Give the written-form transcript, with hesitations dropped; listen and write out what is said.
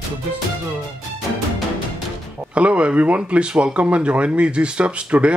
So this is the Hello everyone, please welcome and join me Easy Steps. Today